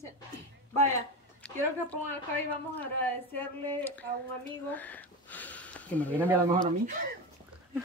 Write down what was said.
Vaya, quiero que pongan acá y vamos a agradecerle a un amigo. Que me lo hubiera enviado mejor a mí.